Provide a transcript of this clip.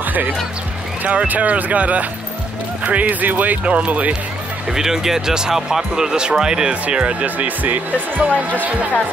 Tower of Terror's got a crazy wait normally. If you don't get just how popular this ride is here at DisneySea. This is the line just for the Fast